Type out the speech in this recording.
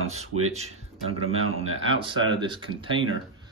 Switch I'm going to mount on the outside of this container.